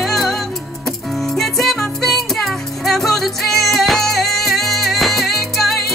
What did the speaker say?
You take my finger and pull the trigger.